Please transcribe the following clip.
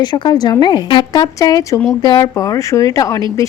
সকাল জমে। এক কাপ চায়ে চুমুক দেওয়ার পর শরীরটা অনেক বেশি।